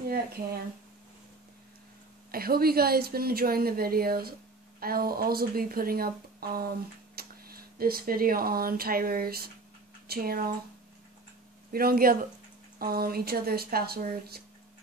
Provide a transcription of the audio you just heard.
Yeah, it can. I hope you guys been enjoying the videos. I'll also be putting up this video on Tyler's channel. We don't give each other's passwords.